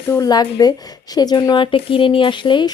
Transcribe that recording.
লাগবে সেজন্য একটা কিনে নিয়ে আসলেই।